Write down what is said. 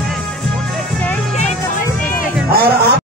और आप।